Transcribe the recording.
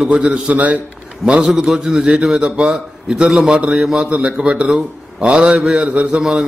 గోచరిస్తున్నాయి. మనసుకు తోచింది చేయటమే తప్ప ఇతరుల మాటను ఏమాత్రం లెక్క పెట్టరు. ఆదాయ వ్యయాలు సరిసమానంగా.